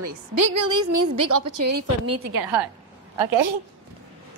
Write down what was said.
Big release means big opportunity for me to get hurt, okay?